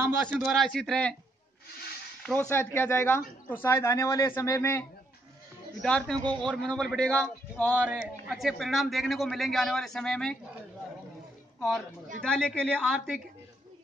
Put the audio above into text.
ग्रामवासियों द्वारा इसी तरह प्रोत्साहित किया जाएगा तो शायद आने वाले समय में विद्यार्थियों को और मनोबल बढ़ेगा और अच्छे परिणाम देखने को मिलेंगे आने वाले समय में। और विद्यालय के लिए आर्थिक।